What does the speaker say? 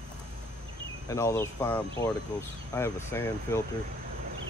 And all those fine particles. I have a sand filter.